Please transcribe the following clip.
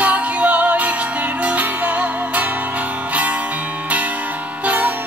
を生きてるんだ。